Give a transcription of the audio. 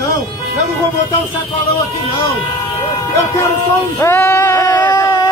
Não, eu não vou botar um sacolão aqui não. Eu quero só um.